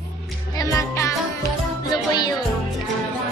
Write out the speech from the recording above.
Terima kasih.